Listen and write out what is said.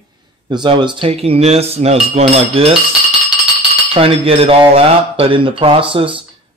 is I was taking this and I was going like this, trying to get it all out, but in the process,